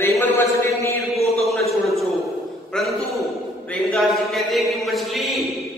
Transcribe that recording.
रहीमन मछली नीर को तो न छोड़ छो। परंतु प्रेमदास जी कहते हैं कि मछली